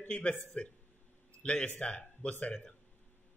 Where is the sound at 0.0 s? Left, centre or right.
Left.